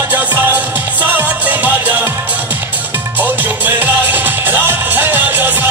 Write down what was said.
आजा साथ साथ निभा जा, ओ जुमेरात रात है आजा।